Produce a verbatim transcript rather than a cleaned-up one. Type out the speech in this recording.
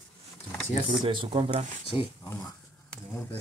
Gracias. Disfrute de su compra. Sí, vamos a.